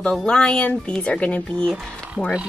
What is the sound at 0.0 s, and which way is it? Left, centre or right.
A woman's voice, centre.